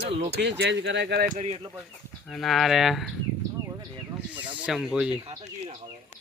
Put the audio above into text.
Location change કરાય કરાય કરી એટલે પછી. અને આ રહ્યા શંભુજી. ખાતર જેવી નાખો.